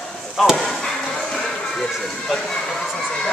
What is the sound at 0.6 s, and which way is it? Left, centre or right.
Chop, centre.